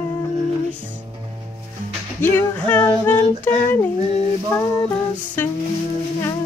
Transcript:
You haven't any, but as soon